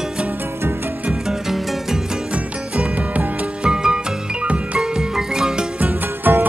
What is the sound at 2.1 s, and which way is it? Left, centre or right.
Music, centre.